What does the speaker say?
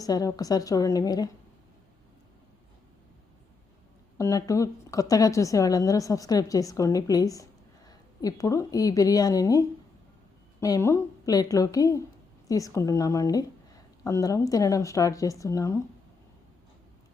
సరే, ఒక్కసారి చూడండి మీరే. అన్నట్టు కొత్తగా చూసే వాళ్ళందరూ సబ్స్క్రైబ్ చేసుకోండి ప్లీజ్. ఇప్పుడు ఈ బిర్యానీని మేము ప్లేట్లోకి తీసుకుంటున్నామండి. అందరం తినడం స్టార్ట్ చేస్తున్నాము.